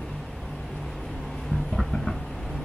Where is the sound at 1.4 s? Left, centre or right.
Centre.